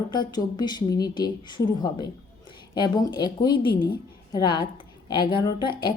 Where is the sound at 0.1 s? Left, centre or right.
Centre.